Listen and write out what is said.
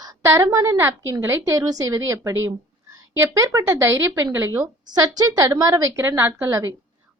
தரமான நாப்கின்களை தேர்வு செய்வது எப்படி? எப்பேற்பட்ட தைரிய பெண்களையோ சற்றே தடுமாற வைக்கிற நாட்கள் அவை.